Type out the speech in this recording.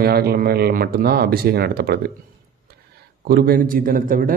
வியாழக்கிழமைகளில் மட்டும்தான் அபிஷேகம் நடத்தப்படுது. குருபெயர்ச்சி தினத்தை விட.